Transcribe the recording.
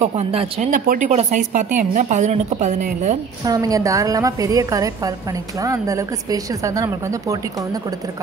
வந்தாச்சு. இந்த போர்ட்டிகோட சைஸ் பார்த்தீங்க அப்படின்னா 11க்கு 17. ஸோ நம்ம இங்கே தாராளமாக பெரிய காரே பார்க் பண்ணிக்கலாம். அந்த அளவுக்கு ஸ்பேஷியஸாக தான் நம்மளுக்கு வந்து போர்ட்டிகோ வந்து கொடுத்துருக்காங்க.